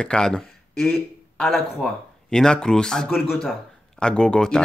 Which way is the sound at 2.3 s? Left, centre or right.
Left.